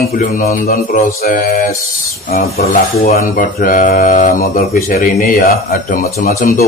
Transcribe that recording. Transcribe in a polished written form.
Belum nonton proses perlakuan pada motor V-Series ini ya, ada macam-macam tuh.